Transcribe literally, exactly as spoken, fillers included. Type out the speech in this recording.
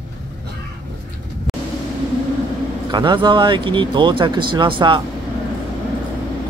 金沢駅に到着しました。